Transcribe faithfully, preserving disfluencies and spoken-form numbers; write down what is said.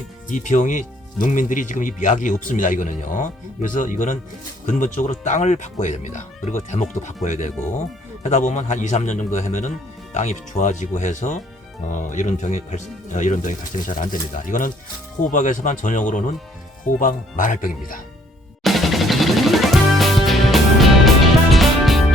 이 병이 농민들이 지금 이 약이 없습니다. 이거는요. 그래서 이거는 근본적으로 땅을 바꿔야 됩니다. 그리고 대목도 바꿔야 되고 하다 보면 한 이, 삼 년 정도 하면은 땅이 좋아지고 해서 어, 이런 병이 발, 어, 이런 병이 발생이 잘 안 됩니다. 이거는 호박에서만 전용으로는 호박 말알병입니다.